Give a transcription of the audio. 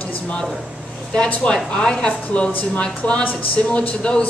His mother. That's why I have clothes in my closet similar to those.